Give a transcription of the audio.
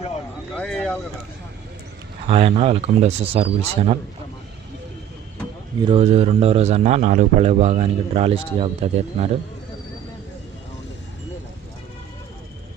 Hi అన్న, welcome to SSR bulls channel. ఈరోజు రెండవ రోజు అన్న, నాలుగు పళ్ళ విభాగానికి డ్రా లిస్ట్ జాబితా తీస్తున్నారు.